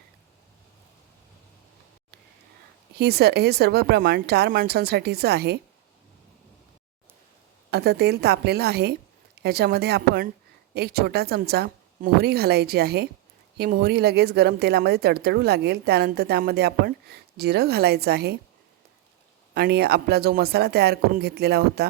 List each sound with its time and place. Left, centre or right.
3.0 s a woman's voice: right
7.7 s a woman's voice: right
19.5 s speech: right